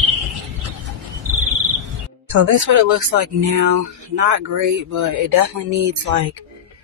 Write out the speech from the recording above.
So this is what it looks like now. Not great, but it definitely needs like